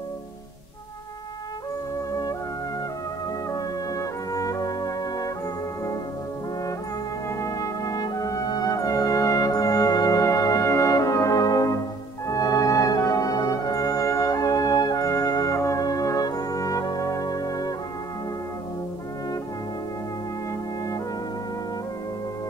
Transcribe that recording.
(no speech)